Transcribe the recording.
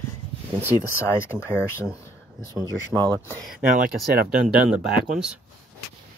You can see the size comparison. This one's are smaller. Now, like I said, I've done the back ones.